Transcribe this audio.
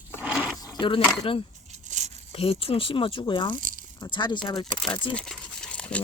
요런 애들은 대충 심어주고요. 자리 잡을 때까지.